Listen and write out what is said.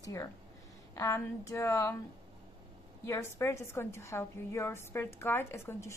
Year. And your spirit is going to help you. Your spirit guide is going to